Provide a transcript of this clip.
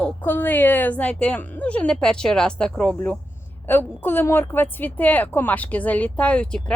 Коли, знаєте, ну вже не перший раз так роблю. Коли морква цвіте, комашки залітають і